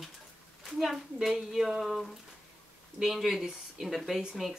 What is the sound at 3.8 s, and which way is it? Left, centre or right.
Speech, centre.